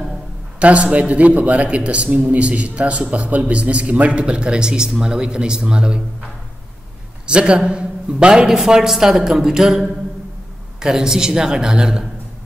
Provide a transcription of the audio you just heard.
تاسو باید د دې په باره کې تصمیم ونیسئ چې تاسو په خپل business کې multiple currency استعمالوئ که نه استعمالوئ، ځکه by default ستا د کمپیوټر currency چې دا هغه ډالر ده.